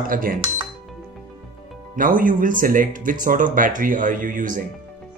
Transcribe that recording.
Again. Now you will select which sort of battery are you using.